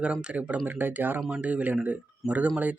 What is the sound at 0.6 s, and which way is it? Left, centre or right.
Speech, right.